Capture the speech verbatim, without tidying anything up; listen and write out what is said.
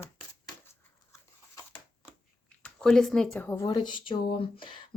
Колісниця говорить, що